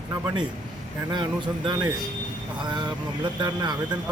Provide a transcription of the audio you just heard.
ઘટના બની એના અનુસંધાને આ મામલતદારને આવેદન.